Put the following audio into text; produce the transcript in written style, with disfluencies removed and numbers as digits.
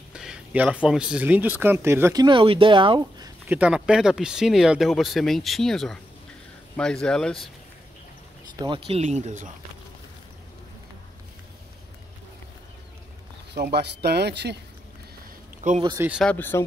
E ela forma esses lindos canteiros. Aqui não é o ideal, porque tá na perto da piscina e ela derruba sementinhas, ó. Mas elas estão aqui lindas, ó. São bastante. Como vocês sabem, são